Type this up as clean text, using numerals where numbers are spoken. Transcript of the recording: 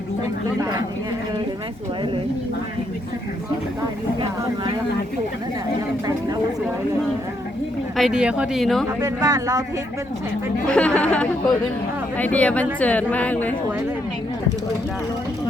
เป็นแบบอย่างเงี้ยเออเห็นไหมสวยเลย ต้นไม้ปลูกนั่นแหละยังแต่งแล้วสวยเลย ไอเดียเขาดีเนาะ ถ้าเป็นบ้านเราทิ้งเป็นฟืน ไอเดียบรรเจิดมากเลย สวยเลยเนี่ยจะขึ้นได้